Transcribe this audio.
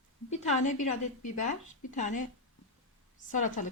Bir adet biber, bir tane salatalık.